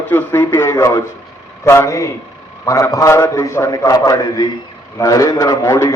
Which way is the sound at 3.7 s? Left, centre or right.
Left.